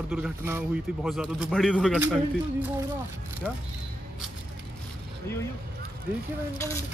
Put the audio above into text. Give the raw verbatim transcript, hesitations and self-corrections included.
दुर्घटना हुई थी, बहुत ज़्यादा बड़ी दुर्घटना हुई थी। क्या? अयो अयो देखिए।